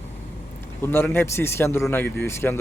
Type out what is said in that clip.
Bunların hepsi İskenderun'a gidiyor. İskenderun.